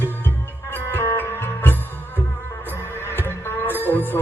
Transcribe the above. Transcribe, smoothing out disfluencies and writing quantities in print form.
โอโซ